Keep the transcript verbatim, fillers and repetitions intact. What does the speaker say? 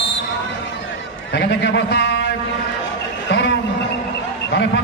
দেখা যাক কি অবস্থায় তরুণ দলের।